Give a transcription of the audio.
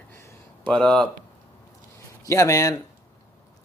But, yeah, man.